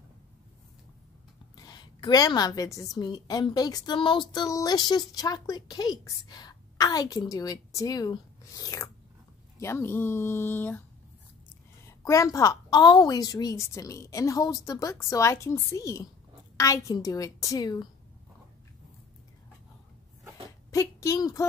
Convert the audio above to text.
Grandma visits me and bakes the most delicious chocolate cakes. I can do it too. Yummy. Grandpa always reads to me and holds the book so I can see. I can do it too. Picking